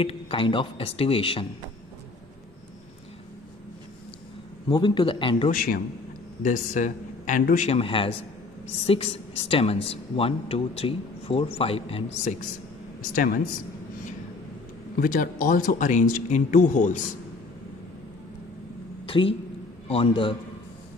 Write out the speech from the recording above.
Kind of aestivation. Moving to the androecium, this androecium has 6 stamens, 1, 2, 3, 4, 5 and 6 stamens, which are also arranged in two whorls, 3 on the